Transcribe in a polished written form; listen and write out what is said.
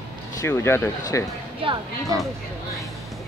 시 의자들, 그치? 의자도 있어.